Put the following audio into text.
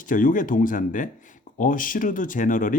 요게 동사인데 assured general이.